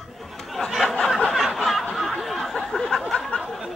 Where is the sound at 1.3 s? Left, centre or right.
Centre.